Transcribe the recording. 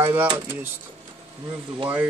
Out, you just remove the wire.